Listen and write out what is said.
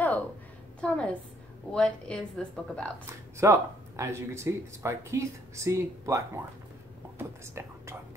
So, Thomas, what is this book about? So, as you can see, it's by Keith C. Blackmore. I'll put this down so I can